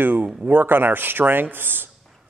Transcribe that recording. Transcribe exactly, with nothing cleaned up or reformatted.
Work on our strengths.